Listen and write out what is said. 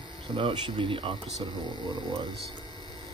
So now it should be the opposite of what it was.